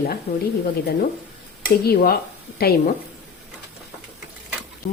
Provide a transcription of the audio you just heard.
ನೋಡಿ, ಇವಾಗ ಇದನ್ನು ತೆಗೆಯುವ ಟೈಮ್.